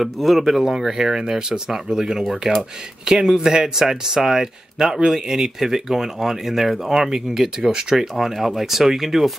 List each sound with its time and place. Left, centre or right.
0.0 s speech: centre
2.4 s speech: right
3.1 s speech: right; by 7.0 s centre
7.0 s speech: centre